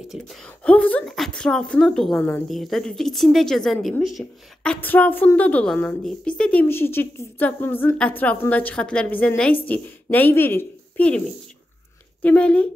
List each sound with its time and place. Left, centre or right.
0.1 s a woman's voice: centre